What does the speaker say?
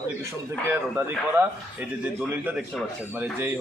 Application থেকে rotary করা, এই যে দলিলটা দেখতে পাচ্ছেন, মানে যেই।